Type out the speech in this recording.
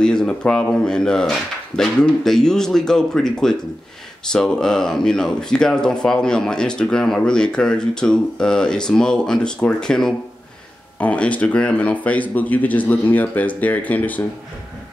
Isn't a problem, and they usually go pretty quickly. So, you know, if you guys don't follow me on my Instagram, I really encourage you to. It's Mo_Kennel on Instagram, and on Facebook, you can just look me up as Derek Henderson.